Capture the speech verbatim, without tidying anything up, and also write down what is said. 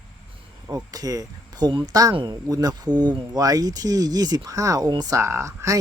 โอเค ผมตั้งอุณหภูมิไว้ที่ ยี่สิบห้า องศาให้